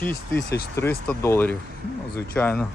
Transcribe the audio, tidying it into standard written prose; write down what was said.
6300 доларів. Ну, звичайно.